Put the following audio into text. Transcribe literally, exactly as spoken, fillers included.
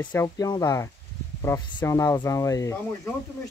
Esse é o peão da profissionalzão aí. Tamo junto.